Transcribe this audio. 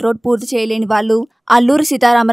Road పూర్తి చేయలేని వాళ్ళు అల్లూరి సీతారామ.